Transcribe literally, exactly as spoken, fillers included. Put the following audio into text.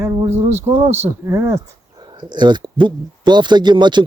Her vurduğunuz gol olsun. Evet. Evet, bu, bu haftaki maçın